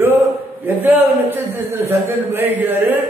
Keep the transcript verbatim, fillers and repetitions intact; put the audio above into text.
எத்தனாவது நட்சத்திரத்தில் சந்திரன் பயணிக்கிறாரு?